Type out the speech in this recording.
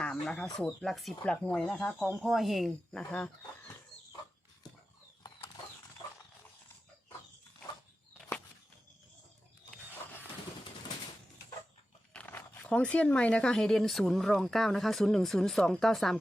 3นะคะ สูตรหลักสิบหลักหน่วยนะคะ ของพ่อเฮงนะคะ ของเซียนใหม่นะคะให้เด่น0รอง9นะคะ 0 1 0 2 9 3